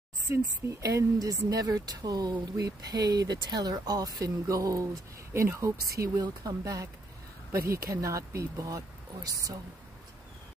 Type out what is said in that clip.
Since the end is never told, we pay the teller off in gold, in hopes he will come back, but he cannot be bought or sold.